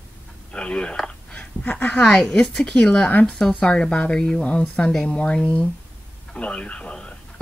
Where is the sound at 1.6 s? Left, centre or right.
Left.